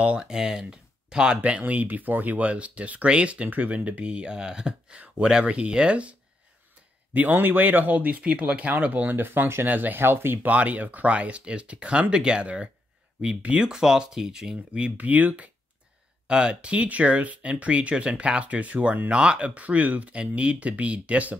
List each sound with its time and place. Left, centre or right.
0.0 s speech: right
0.3 s speech: centre
1.7 s speech: right
7.2 s speech: right
9.1 s speech: right
10.0 s speech: right
10.4 s speech: right
13.7 s speech: centre
14.7 s speech: right
16.3 s speech: centre